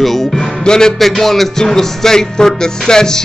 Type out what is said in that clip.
But if they want us to the safer the session.